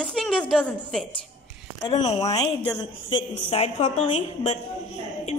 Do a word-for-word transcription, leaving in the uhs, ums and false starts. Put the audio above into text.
This thing just doesn't fit. I don't know why it doesn't fit inside properly, but it